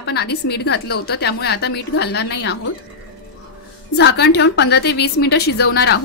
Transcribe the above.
आपण आधीच मीठ घातलं होतं, त्यामुळे आता मीठ घालणार नाही आहोत. झाकण ठेवून 15 ते 20 मिनिटं शिजवणार आहोत.